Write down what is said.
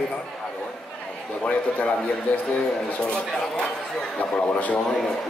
Claro, de veure tot l'ambient este, això, la col·laboració.